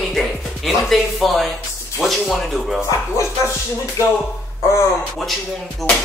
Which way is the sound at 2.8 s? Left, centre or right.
Left.